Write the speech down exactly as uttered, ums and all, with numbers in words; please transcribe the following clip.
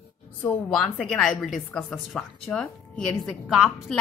So once again I will discuss the structure. Here is a cup.